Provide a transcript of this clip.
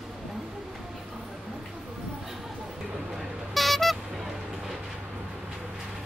(no speech)